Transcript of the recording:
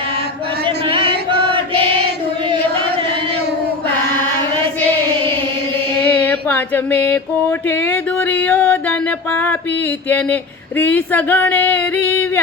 પાંચમે કોઠે દુર્યોધન ઉભાવશે રે. એ પાંચમે કોઠે દુર્યોધન પાપી, તેને રીસ ગણેરી.